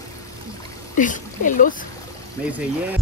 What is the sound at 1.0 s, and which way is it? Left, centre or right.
Speech, left.